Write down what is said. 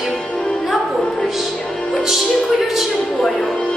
На поприще, очікуючи бою.